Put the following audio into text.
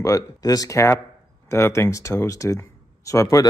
But this cap, that thing's toasted. So I put